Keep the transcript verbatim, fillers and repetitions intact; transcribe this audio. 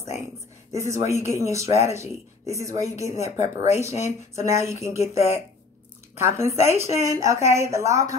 Things. This is where you're getting your strategy. This is where you're getting that preparation. So now you can get that compensation, okay? The law of